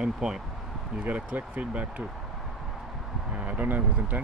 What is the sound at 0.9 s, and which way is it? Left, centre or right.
Speech, right.